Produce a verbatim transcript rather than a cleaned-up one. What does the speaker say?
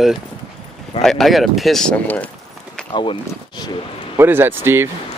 I, I gotta piss somewhere. I wouldn't. Shit. What is that, Steve?